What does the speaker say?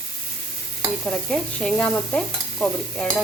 ಈ ಥರಕ್ಕೆ ಶೇಂಗಾ ಮತ್ತು ಕೊಬ್ಬರಿ. ಎರಡು.